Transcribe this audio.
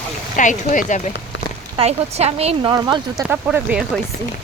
Tight হয়ে যাবে। তাই হচ্ছে আমি এই নর্মাল জুতাটা পরে বের হয়েছি।